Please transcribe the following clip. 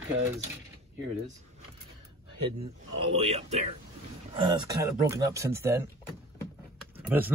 Because here it is, hidden all the way up there. It's kind of broken up since then, but it's